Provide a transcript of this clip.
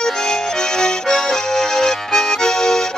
(no speech)